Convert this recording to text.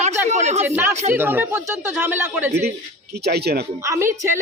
করেছে, নার্সিং হোমে পর্যন্ত ঝামেলা করেছে। দিদি, কি চাইছেন এখন? আমি ছেলে।